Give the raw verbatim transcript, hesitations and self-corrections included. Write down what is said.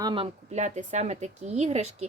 Мамам купляти саме такі іграшки.